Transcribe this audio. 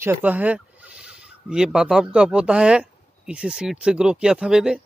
ऐसा है, ये बादाम का पौधा है, इसे सीड से ग्रो किया था मैंने।